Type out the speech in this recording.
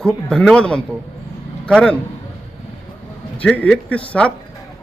खूप धन्यवाद मानतो, कारण जे 1 ते 7.